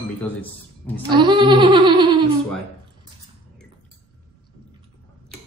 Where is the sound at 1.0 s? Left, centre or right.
Centre.